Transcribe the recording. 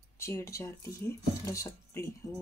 चेट जाती है, थोड़ा सा वो।